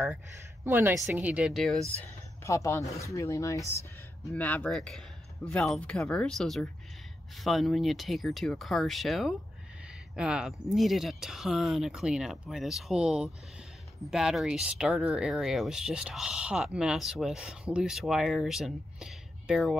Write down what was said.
One nice thing he did do is pop on those really nice Maverick valve covers. Those are fun when you take her to a car show. Needed a ton of cleanup. Boy, this whole battery starter area was just a hot mess with loose wires and bare